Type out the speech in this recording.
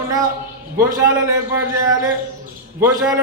గోశాలలు ఏర్పాటు చేయాలి. గోశాల.